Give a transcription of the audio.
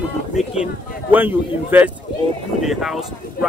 Be making when you invest or build a house.